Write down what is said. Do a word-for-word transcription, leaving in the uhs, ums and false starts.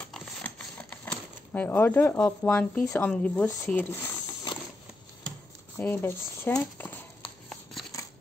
My order of One Piece Omnibus series. Okay, let's check.